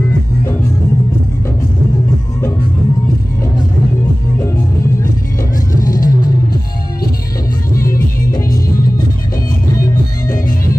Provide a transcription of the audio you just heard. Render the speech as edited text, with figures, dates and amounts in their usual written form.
(no speech)